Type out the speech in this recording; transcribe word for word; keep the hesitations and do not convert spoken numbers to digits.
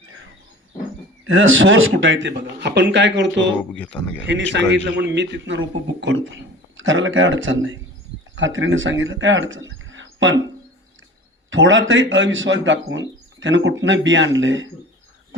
त्याचा सोर्स कुठं आहे ते बघा. आपण काय करतो, रोप घेताना घ्या ह्यांनी सांगितलं म्हणून मी तिथनं रोपं बुक करतो, करायला काय अडचण नाही, खात्रीने सांगितलं काय अडचण नाही. पण थोडा तरी अविश्वास दाखवून त्यानं कुठनं बी आणलंय.